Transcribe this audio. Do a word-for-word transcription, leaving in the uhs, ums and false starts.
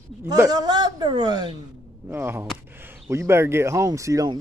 You bet. 'Cause I love to run. Oh, well, you better get home so you don't.